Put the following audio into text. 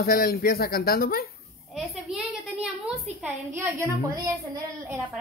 Hacer la limpieza cantando, pues? Ese bien, yo tenía música en Dios, yo no podía encender el aparato.